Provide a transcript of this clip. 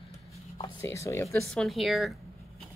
Let's see, so we have this one here.